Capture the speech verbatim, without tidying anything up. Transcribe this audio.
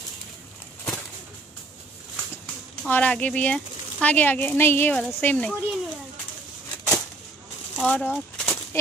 और आगे भी है, आगे आगे नहीं, ये वाला सेम नहीं, और और।